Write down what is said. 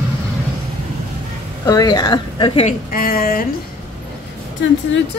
Oh yeah. Okay, and dun, dun, dun,